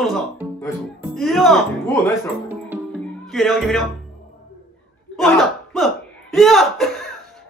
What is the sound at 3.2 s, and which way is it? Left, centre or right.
Speech, centre.